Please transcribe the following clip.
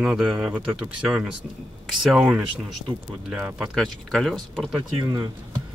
Надо вот эту Xiaomi-шную штуку для подкачки колес портативную.